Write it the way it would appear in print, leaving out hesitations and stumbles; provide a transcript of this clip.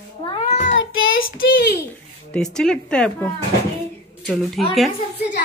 वाह, tasty. Tasty लगता है आपको? चलो ठीक है। सबसे।